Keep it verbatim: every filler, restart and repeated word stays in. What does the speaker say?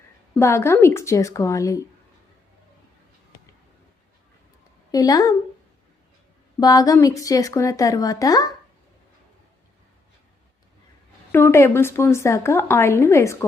బాగా మిక్స్ చేసుకోవాలి. ఇలా బాగా మిక్స్ చేసుకున్న తర్వాత టూ టేబుల్ స్పూన్స్ దాకా ఆయిల్ని వేసుకోవాలి.